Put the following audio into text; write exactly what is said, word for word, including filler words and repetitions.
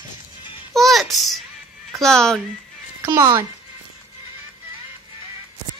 What? Clone. Come on.